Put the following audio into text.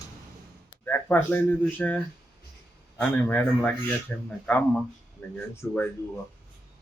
Breakfast લઈ લીધું છે અને મેડમ લાગી ગયા છે એમના કામમાં અને યંશુભાઈ જુઓ.